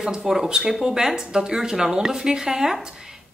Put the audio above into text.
Van tevoren op Schiphol bent, dat uurtje naar Londen vliegen hebt.